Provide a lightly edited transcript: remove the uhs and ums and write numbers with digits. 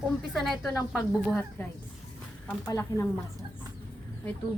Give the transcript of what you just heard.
Umpisa na ito ng pagbubuhat, guys. Pampalaki ng muscles. May tubig.